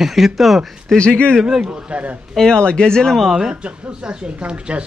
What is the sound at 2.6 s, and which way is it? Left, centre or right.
Speech, left.